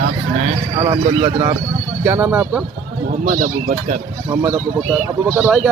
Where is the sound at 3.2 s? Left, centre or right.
Right.